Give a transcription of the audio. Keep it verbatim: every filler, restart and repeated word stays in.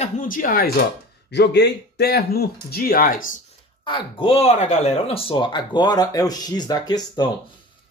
Terno de ás, ó. Joguei terno de ás. Agora, galera, olha só. Agora é o X da questão.